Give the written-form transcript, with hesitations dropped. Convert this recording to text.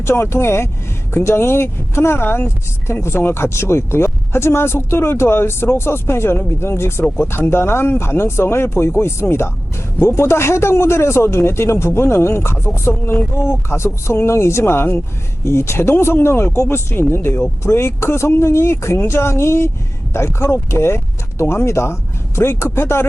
설정을 통해 굉장히 편안한 시스템 구성을 갖추고 있고요. 하지만 속도를 더할수록 서스펜션은 믿음직스럽고 단단한 반응성을 보이고 있습니다. 무엇보다 해당 모델에서 눈에 띄는 부분은 가속 성능도 가속 성능이지만 이 제동 성능을 꼽을 수 있는데요. 브레이크 성능이 굉장히 날카롭게 작동합니다. 브레이크 페달을